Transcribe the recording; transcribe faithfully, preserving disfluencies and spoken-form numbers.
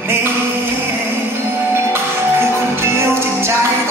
นี้ คือคนเดียวที่ใจ